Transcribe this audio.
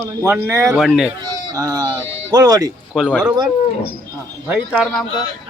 वडनेर. वडनेर. कोळवाडी. कोलवाडी. बरोबर. हा. भाई, तार नाम का?